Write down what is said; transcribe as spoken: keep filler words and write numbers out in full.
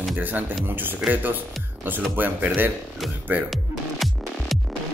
Interesantes, muchos secretos, no se lo pueden perder, los espero.